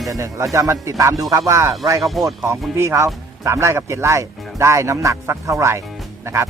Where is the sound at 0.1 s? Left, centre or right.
Right.